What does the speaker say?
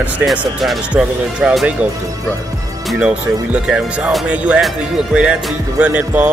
Understand sometimes the struggles and the trials they go through. Right. You know, so we look at them and say, oh man, you an athlete, you a great athlete, you can run that ball.